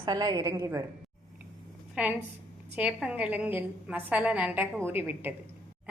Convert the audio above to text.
மசாலா இறங்கி வரும். ஃப்ரெண்ட்ஸ், சேப்பங்கிழங்கில் மசாலா நன்றாக ஊறிவிட்டது.